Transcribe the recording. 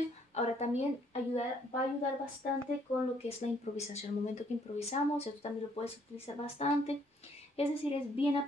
Ahora también va a ayudar bastante con lo que es la improvisación. El momento que improvisamos, esto también lo puedes utilizar bastante. Es decir, es bien.